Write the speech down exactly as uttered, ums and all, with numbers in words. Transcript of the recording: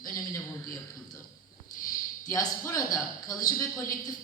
Önemine vurgu yapıldı. Diasporada kalıcı ve kolektif.